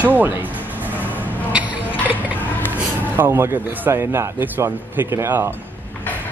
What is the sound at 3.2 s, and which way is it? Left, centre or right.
Speech, right.